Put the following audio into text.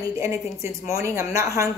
Eat anything since morning. I'm not hungry.